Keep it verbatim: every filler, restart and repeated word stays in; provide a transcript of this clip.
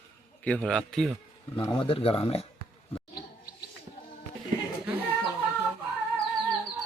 কে হয়, আত্মীয়? না, আমাদের গ্রামে।